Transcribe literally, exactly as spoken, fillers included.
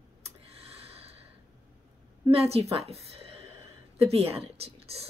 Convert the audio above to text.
Matthew five, the Beatitudes.